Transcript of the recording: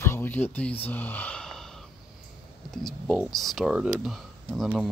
Probably get these bolts started, and then I'm